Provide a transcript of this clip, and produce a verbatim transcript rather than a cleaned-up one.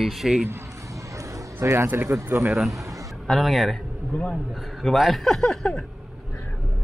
Shade. So yan, sa likod ko meron. Ano nangyari? Gumaan. Gumaan?